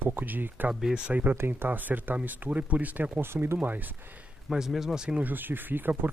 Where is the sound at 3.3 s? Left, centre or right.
Right.